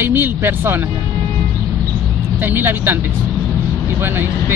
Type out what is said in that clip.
6.000 personas, 6.000 habitantes. Y bueno,